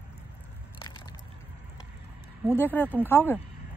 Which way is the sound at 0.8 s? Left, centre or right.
Centre.